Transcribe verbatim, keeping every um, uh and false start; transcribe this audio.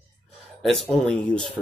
It's only used for